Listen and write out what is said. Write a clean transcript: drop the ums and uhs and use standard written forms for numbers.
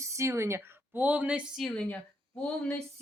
Зцілення, повне зцілення, повне зцілення.